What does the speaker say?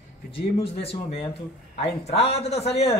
Pedimos nesse momento a entrada das alianças.